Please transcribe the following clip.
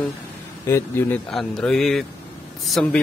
Head unit Android 9.